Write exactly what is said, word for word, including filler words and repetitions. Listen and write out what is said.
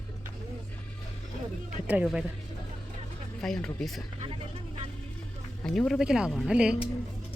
എത്ര രൂപ ഇത്? Five hundred rupees. അഞ്ഞൂറ് രൂപയ്ക്ക് ലാഭമാണ് അല്ലേ?